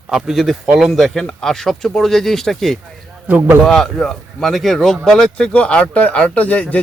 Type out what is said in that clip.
আপনি যদি ফলন দেখেন, আর সবচেয়ে বড় যে জিনিসটা কি, রোগবালাই, মানে কি রোগবালাইয়ের থেকেও আরেকটা যে